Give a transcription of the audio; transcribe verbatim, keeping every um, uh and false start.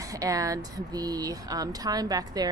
And the um, thyme back there.